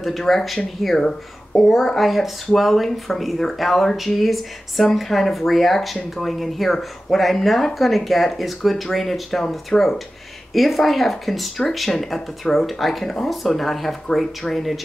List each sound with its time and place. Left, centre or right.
0.0 s speech: centre